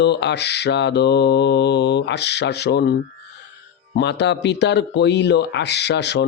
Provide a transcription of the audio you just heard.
আশ্বাসন, মাতা পিতার কইল আশ্বাসন।